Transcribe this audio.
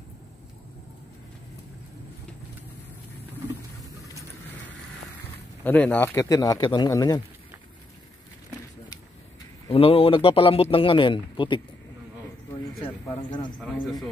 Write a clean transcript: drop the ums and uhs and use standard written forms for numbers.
Ano yan, aakyat yan, aakyat ang ano yan. Nagpapalambot ng ano yan, putik. Oh, yun sir, parang ganun. Parang.